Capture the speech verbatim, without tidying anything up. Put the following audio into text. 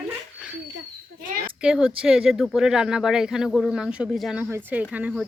আজকে হচ্ছে যে দুপুরে রান্না বাড়া, এখানে গরুর মাংস ভেজানো হয়েছে, এখানে হচ্ছে।